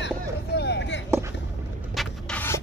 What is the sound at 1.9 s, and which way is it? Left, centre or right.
Scrape, centre.